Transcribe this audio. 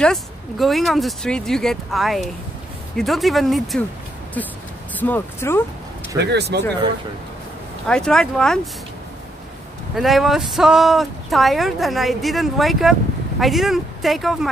Just going on the street, you get high. You don't even need to smoke. True? Have you ever smoked before? True. I tried once, and I was so tired, and I didn't wake up. I didn't take off my